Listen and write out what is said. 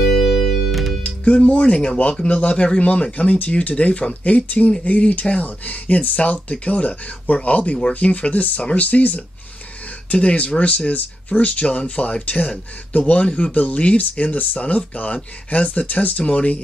Good morning and welcome to Love Every Moment, coming to you today from 1880 Town in South Dakota, where I'll be working for this summer season. Today's verse is 1 John 5:10. The one who believes in the Son of God has the testimony.